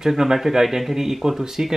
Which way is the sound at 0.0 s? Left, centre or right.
Centre.